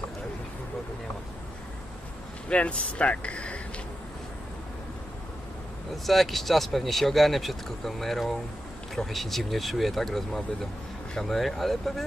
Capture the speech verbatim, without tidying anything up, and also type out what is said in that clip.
Ale coś kurwa to nie ma. Więc tak. No, za jakiś czas pewnie się ogarnę przed kamerą. Trochę się dziwnie czuję, tak, rozmowy do kamery, ale pewnie.